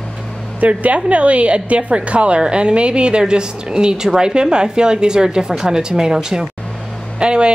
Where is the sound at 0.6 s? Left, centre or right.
Right.